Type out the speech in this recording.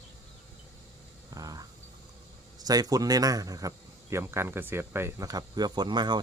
ใส่ฝุ่นในหน้านะครับ เตรียมการเกษตรไปนะครับ เพื่อฝนมาเฮา